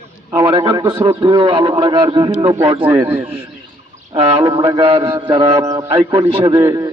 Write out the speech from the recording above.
আমার একান্ত শ্রদ্ধেয় আলমডাঙ্গার বিভিন্ন পর্যায়ের আলমডাঙ্গার যারা আইকন হিসেবে